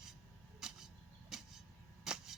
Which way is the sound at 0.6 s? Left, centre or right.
Centre.